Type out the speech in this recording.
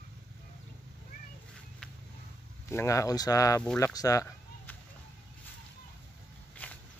Nangaon sa bulak sa.